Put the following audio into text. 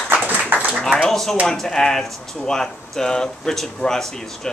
I also want to add to what Richard Grassi has just